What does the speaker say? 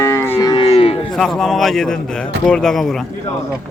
Saxlamağa gedin də, bordağa vuran.